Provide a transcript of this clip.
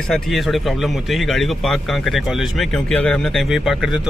साथ ये थोड़ी प्रॉब्लम होती है कि गाड़ी को पार्क कहाँ करें कॉलेज में, क्योंकि अगर हमने कहीं पे भी पार्क कर दिया तो।